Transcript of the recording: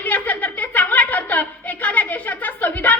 असेल तर ते चांगलं ठरतं. एखाद्या देशाचं संविधान.